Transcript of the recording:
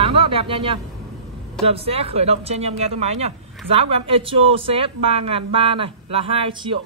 Rất là đẹp nha anh em. Giờ sẽ khởi động cho anh em nghe tôi máy nha. Giá của em Echo CS 3300 này là 2 triệu.